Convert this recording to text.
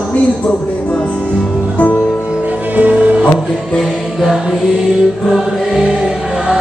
Mil problemas, aunque tenga mil problemas.